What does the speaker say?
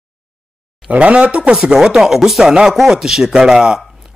Ranar 8 ga watan Agusta na kowace shekara.